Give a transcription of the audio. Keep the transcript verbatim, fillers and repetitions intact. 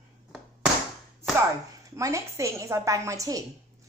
So my next thing is I bang my tin.